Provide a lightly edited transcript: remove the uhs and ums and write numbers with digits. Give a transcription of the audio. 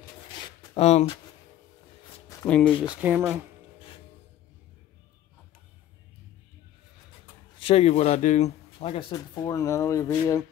Let me move this camera. Show you what I do. Like I said before in an earlier video,